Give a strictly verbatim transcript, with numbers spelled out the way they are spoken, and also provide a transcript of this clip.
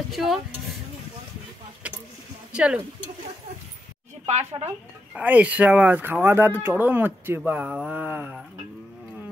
চলো। আরে সাবাস, খাওয়া দাওয়া তো চরম হচ্ছে বাবা।